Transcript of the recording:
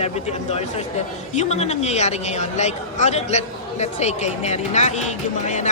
Celebrity endorsers din. Yung mga nangyayari ngayon, like, other, let's say kay Neri Naig, yung mga yan.